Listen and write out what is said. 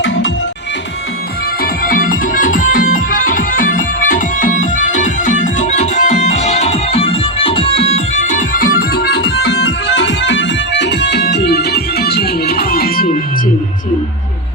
DJ R 2 2 2.